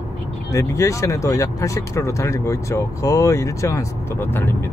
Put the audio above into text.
내비게이션에도 약 80km로 달리고 있죠. 거의 일정한 속도로 달립니다.